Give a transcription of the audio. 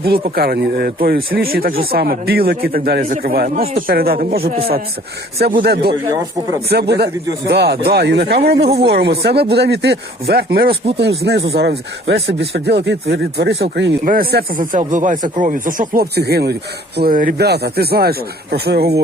Були покарані, той слідчий так же само, Білик і так далі закриває. Можете передати, може писатися. Це буде до Я вас попередив. Це буде Ведеться відеосйомка. Да, і на камеру ми говоримо. Це ми будемо йти вверх, ми розплутаємо знизу зараз весь безпреділ, який твориться в Україні. У мене серце за це обливається кров'ю. За що хлопці гинуть? Ребята, ти знаєш, про що я говорю.